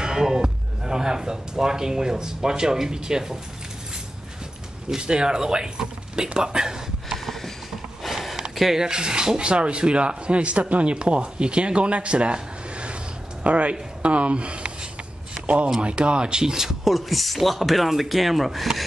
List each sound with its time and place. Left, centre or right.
0.0 s speech: centre
4.8 s speech: centre
8.0 s a sound: centre
8.5 s speech: centre
8.8 s speech: right; by 18.9 s centre